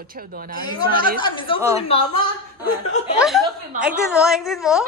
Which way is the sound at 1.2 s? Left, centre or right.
Centre.